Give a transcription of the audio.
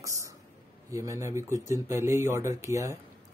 ये मैंने अभी कुछ दिन पहले ही ऑर्डर किया है।